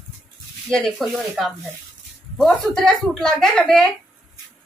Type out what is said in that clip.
ये देखो, यो एक काम है, बहुत सुथरे सूट लागे हैं बे।